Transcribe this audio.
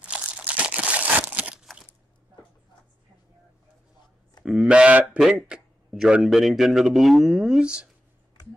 Matte Pink, Jordan Binnington for the Blues.